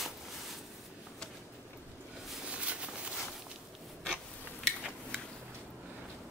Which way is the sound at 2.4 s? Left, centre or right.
Centre.